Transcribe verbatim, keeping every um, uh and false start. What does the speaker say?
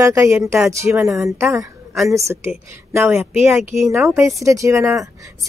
ಇವಾಗ ಎಂಥ ಜೀವನ ಅಂತ ಅನಿಸುತ್ತೆ. ನಾವು ಹ್ಯಾಪಿಯಾಗಿ ನಾವು ಬಯಸಿದ ಜೀವನ.